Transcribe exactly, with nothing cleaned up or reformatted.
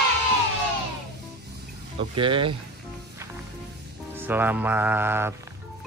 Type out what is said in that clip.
Oke, selamat.